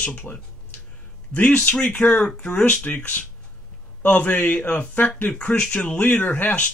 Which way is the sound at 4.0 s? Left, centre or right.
Left.